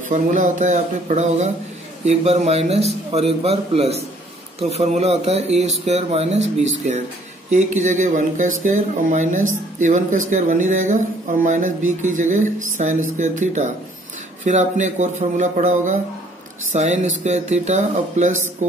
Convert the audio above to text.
Formula होता है, आपने पढ़ा होगा, एक बार माइनस और एक बार प्लस। तो फॉर्मूला होता है a square minus b square। A की जगह 1 का स्क्वायर और माइनस a1 का स्क्वायर 1 ही रहेगा और माइनस बी की जगह sine square theta. फिर आपने एक और फॉर्मूला पढ़ा होगा, sine square theta और प्लस को।